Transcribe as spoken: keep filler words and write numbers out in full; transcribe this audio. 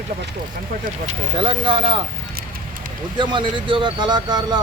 తెలంగాణ ఉద్యమ నిరుద్యోగ కళాకారుల.